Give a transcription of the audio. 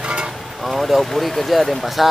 Oh, Daud Puri kerja Denpasar.